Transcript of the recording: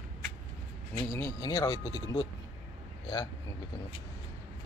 Ini rawit putih gendut ya, bikin.